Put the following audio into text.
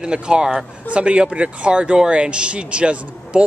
In the car, somebody opened a car door and she just bolted.